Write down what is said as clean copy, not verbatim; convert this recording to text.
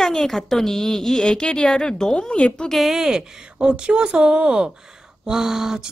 장에 갔더니 이 에게리아를 너무 예쁘게 키워서 와,